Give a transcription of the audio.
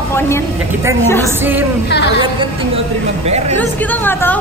Teleponin. Ya kita yang ngurusin, kalian kan tinggal terima beres. Terus kita nggak tahu.